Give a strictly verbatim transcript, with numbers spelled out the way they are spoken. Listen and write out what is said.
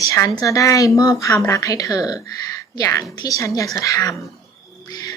ฉันจะได้มอบความรักให้เธอ อย่างที่ฉันอยากจะทำ